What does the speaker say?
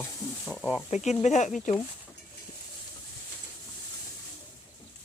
เอาออกไปกินไปเถอะพี่จุ๋ม